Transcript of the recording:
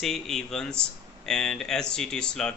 Evans and S.G.T. Slaughter.